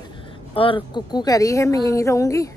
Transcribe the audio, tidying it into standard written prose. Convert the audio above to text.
और कुक्कू कह रही है मैं यहीं रहूंगी।